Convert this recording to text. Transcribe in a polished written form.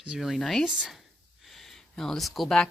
Which is really nice. And I'll just go back.